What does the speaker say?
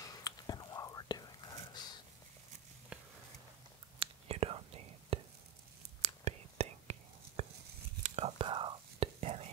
And while we're doing this, you don't need to be thinking about any.